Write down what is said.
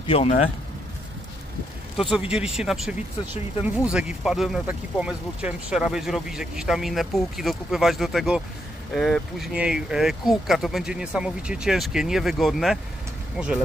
Kupione. To, co widzieliście na przewidce, czyli ten wózek, i wpadłem na taki pomysł, bo chciałem przerabiać, robić jakieś tam inne półki, dokupywać do tego później kółka. To będzie niesamowicie ciężkie, niewygodne. Może